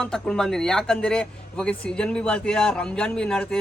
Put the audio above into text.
ತಕೊಂಡ್ ಬಂದಿನಿ. ಯಾಕಂದ್ರೆ ಇವಾಗ ಸೀಸನ್ ಬಿ ಬರ್ತೀರಾ, ರಂಜಾನ್ ಬಿ ನಡ್ತೀರ.